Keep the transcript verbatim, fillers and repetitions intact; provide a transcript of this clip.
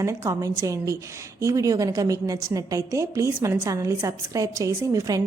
అనేది కామెంట్ చేయండి. ఈ వీడియో కనుక మీకు నచ్చినట్టయితే ప్లీజ్ మన ఛానల్ని సబ్స్క్రైబ్ చేసి మీ ఫ్రెండ్.